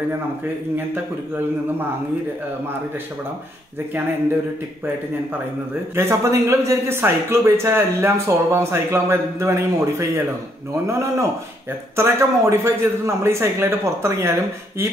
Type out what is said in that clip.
കഴിഞ്ഞാൽ നമുക്ക് ഇങ്ങനത്തെ കുരുക്കുകളിൽ നിന്ന് മാറി രക്ഷപ്പെടാം. ഇതൊക്കെയാണ് എന്റെ ഒരു ടിപ്പായിട്ട് ഞാൻ പറയുന്നത് ഗൈസ്. അപ്പൊ നിങ്ങൾ വിചാരിക്കും സൈക്കിൾ ഉപയോഗിച്ചാൽ എല്ലാം സോൾവ് ആവും, സൈക്കിൾ ആകുമ്പോൾ എന്ത് വേണമെങ്കിൽ മോഡിഫൈ ചെയ്യാലോ. No no no no, എത്രയൊക്കെ മോഡിഫൈ ചെയ്തിട്ട് നമ്മൾ ഈ സൈക്കിളായിട്ട് പുറത്തിറങ്ങിയാലും ഈ